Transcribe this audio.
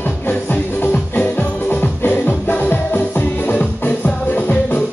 Que sí, que no, que nunca te decides, él sabe que lo.